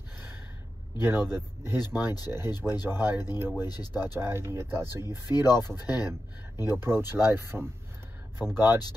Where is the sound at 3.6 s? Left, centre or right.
Left.